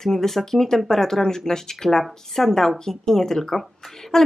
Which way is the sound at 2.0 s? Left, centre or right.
Centre.